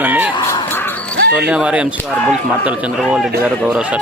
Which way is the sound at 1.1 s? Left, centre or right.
Right.